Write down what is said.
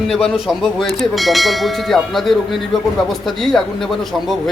নেভানো সম্ভব হয়েছে এবং দমকল বলছে যে আপনাদের অগ্নি নির্বাপন ব্যবস্থা দিয়েই আগুন নেভানো সম্ভব।